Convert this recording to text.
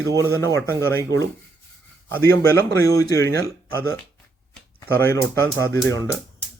ഇതുപോലെ തന്നെ വട്ടം കറങ്ങിക്കോളും. അധികം ബലം പ്രയോഗിച്ചു കഴിഞ്ഞാൽ അത് തറയിൽ ഒട്ടാൻ സാധ്യതയുണ്ട്.